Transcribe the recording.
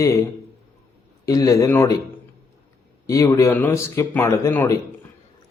ಇಲ್ಲಿದೆ ನೋಡಿ. ಈ ವಿಡಿಯೋವನ್ನು ಸ್ಕಿಪ್ ಮಾಡದೆ ನೋಡಿ.